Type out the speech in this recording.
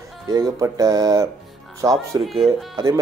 ஏகப்பட்ட ஷாப்ஸ் இருக்குது. அதே மாதிரி.